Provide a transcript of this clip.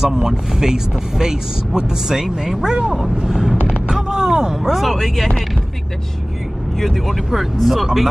Someone face to face with the same name, Rayon. Come on, bro. So in your head, you think that you're the only person. No, so I'm